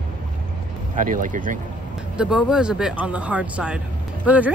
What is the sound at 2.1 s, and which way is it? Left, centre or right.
Speech, centre.